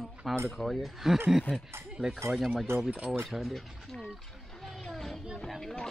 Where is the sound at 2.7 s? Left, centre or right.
Right.